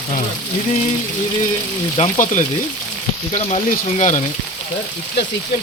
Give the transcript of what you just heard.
ఇది ఇది దంపతులది. ఇక్కడ మళ్ళీ శృంగారమే. సార్, ఇట్లా సీక్వెల్.